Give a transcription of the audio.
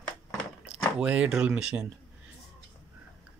वो है ये ड्रिल मशीन।